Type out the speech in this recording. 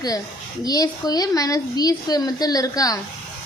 A square minus B square மெத்தடில் இருக்கா?